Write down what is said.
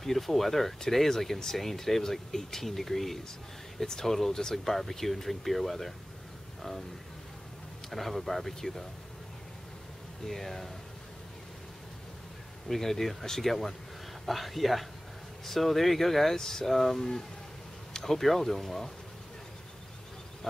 Beautiful weather. Today is like insane. Today was like 18 degrees. It's total just like barbecue and drink beer weather. I don't have a barbecue though. Yeah. What are you gonna do? I should get one. Yeah. So there you go, guys. I hope you're all doing well.